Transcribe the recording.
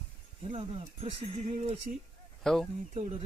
ह्याला आता प्रसिद्धी मिळवायची हो. आणि तेवढं.